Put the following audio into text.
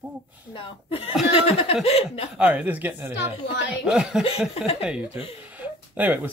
No. No. No. All right, this is getting out of Stop hand. lying. Hey, you two. Anyway, we'll